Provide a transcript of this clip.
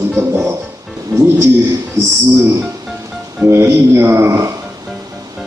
Не так багато. Вийти з рівня.